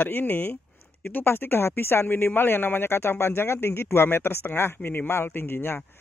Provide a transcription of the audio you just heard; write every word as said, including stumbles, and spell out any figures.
Ini itu pasti kehabisan, minimal yang namanya kacang panjang kan tinggi dua meter setengah minimal tingginya.